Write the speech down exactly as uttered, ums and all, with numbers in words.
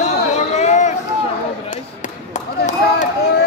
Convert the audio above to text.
Other side, Boris.